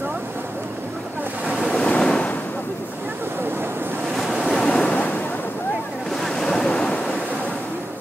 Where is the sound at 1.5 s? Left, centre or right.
Centre.